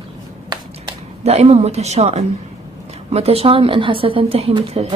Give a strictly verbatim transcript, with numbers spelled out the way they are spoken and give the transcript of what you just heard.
دائما متشائم، متشائم أنها ستنتهي مثل.